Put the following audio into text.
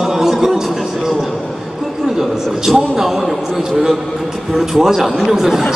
꿈꾸는 줄 알았어요, 진짜. 꿈꾸는 줄 알았어요. 처음 나온 영상이 저희가 그렇게 별로 좋아하지 않는 영상이에요.